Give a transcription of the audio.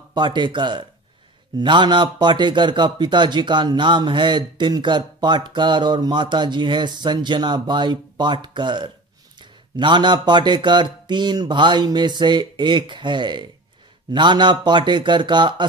पाटेकर। नाना पाटेकर का पिताजी का नाम है दिनकर पाटकर और माताजी है संजना बाई पाटकर। नाना पाटेकर 3 भाई में से एक है। नाना पाटेकर का।